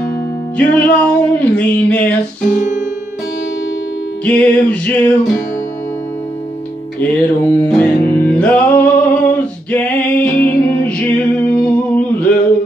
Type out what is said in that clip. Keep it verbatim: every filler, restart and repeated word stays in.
Your loneliness gives you. It'll win those games you lose.